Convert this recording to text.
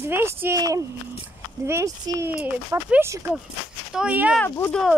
200 подписчиков, то я буду.